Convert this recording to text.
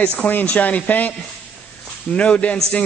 Nice, clean, shiny paint. No dents, dings.